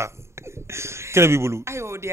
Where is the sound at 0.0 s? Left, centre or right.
Right.